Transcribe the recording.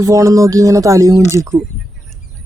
ഫോണും നോക്കി ഇങ്ങനെ തലയും കുനിച്ച് നിൽക്കും.